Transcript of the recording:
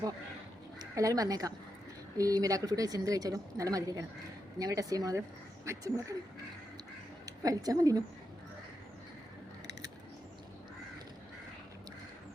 അപ്പോൾ എല്ലാവരും പറഞ്ഞേക്കാം, ഈ മിറാക്കിൾ ഫ്രൂട്ട് വെച്ച് എന്ത് കഴിച്ചാലും നല്ല മധുരമാണ്. ഞാൻ ടെസ്റ്റ് ചെയ്യുമ്പോൾ പച്ചമുളകാണ്, കഴിച്ചാൽ മതിനു.